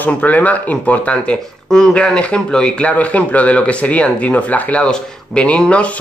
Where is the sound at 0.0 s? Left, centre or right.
Left.